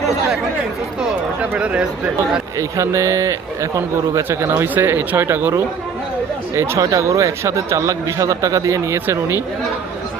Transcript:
এখন কিনছিস তো, এটা বেটা রেস্ট দে। এইখানে এখন গরু বেচা কেনা হয়েছে। এই ছয়টা গরু একসাথে 4,20,000 টাকা দিয়ে নিয়েছেন উনি।